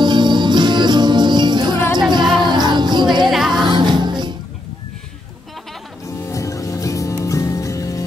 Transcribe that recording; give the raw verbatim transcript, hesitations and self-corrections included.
Turatanga.